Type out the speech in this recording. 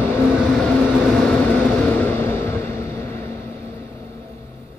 (no speech)